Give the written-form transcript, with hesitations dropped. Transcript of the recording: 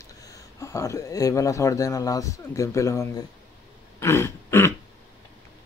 और ये वाला शॉट देखना, last game play होंगे।